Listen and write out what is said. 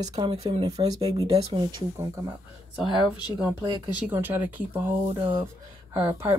Karmic feminine first baby, that's when the truth gonna come out. So however she gonna play it, because she gonna try to keep a hold of her apartment.